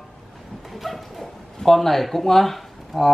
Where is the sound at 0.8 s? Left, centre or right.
Centre.